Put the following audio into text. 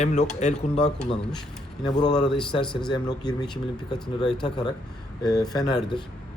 M-LOK el kundağı kullanılmış. Yine buralara da isterseniz M-LOK 22 milim Picatinny rayı takarak fenerdir.